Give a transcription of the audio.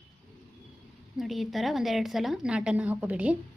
ನೋಡಿ, ಈ ಥರ ಒಂದೆರಡು ಸಲ ನಾಟನ್ನು ಹಾಕೋಬಿಡಿ.